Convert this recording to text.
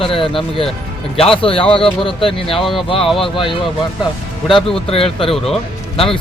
ನಮಗೆ ಗ್ಯಾಸು ಯಾವಾಗ ಬರುತ್ತೆ, ನೀನು ಯಾವಾಗ ಬಾ, ಆವಾಗ ಬಾ, ಇವಾಗ ಬಾ ಅಂತ ಉಡಾಪಿ ಉತ್ತರ ಹೇಳ್ತಾರೆ ಇವರು ನಮಗೆ.